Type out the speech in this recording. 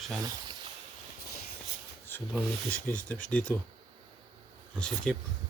Sana. Sobrang nipis guys steps dito. Ang sikip.